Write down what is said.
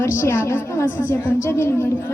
वर्षे अगस्त मासस्य पञ्चदिने।